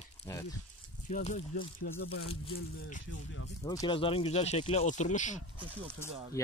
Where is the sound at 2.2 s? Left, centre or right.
Centre.